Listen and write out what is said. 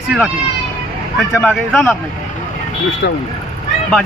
राहतील, त्यांच्या मागे जाणार नाही. निष्ठावंत.